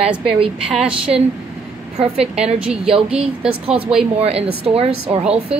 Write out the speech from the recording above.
Raspberry Passion Perfect Energy Yogi. This costs way more in the stores or Whole Foods.